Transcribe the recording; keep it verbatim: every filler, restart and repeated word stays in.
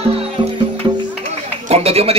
Cuando Dios me